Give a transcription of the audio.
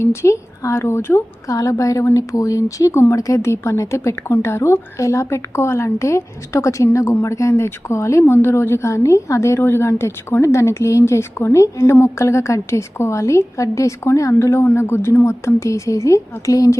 ఆ రోజు కాలభైరవుని పూజించి గుమ్మడికాయ దీపాన్ని అయితే పెట్టుకుంటారు. ఎలా పెట్టుకోవాలంటే ఫస్ట్ ఒక చిన్న గుమ్మడికాయని తెచ్చుకోవాలి. ముందు రోజు కానీ అదే రోజు కానీ తెచ్చుకొని దాన్ని క్లీన్ చేసుకొని రెండు ముక్కలుగా కట్ చేసుకోవాలి. కట్ చేసుకొని అందులో ఉన్న గుజ్జును మొత్తం తీసేసి క్లీన్.